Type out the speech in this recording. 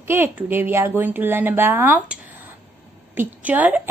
Okay, today we are going to learn about picture.